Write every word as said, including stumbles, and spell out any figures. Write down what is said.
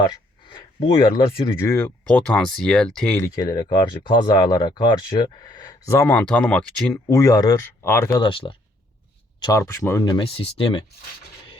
Bu uyarılar sürücüyü potansiyel tehlikelere karşı, kazalara karşı zaman tanımak için uyarır arkadaşlar. Çarpışma önleme sistemi.